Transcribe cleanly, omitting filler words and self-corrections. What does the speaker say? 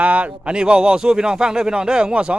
อันนี้เว้าสู่พี่น้องฟังเด้อพี่น้องเด้อ งัวสอง